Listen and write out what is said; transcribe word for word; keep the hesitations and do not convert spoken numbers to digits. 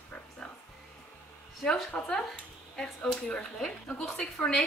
Voor heb betaald. Zo schattig. Echt ook heel erg leuk. Dan kocht ik voor